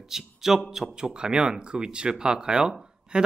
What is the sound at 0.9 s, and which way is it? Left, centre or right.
Speech, centre.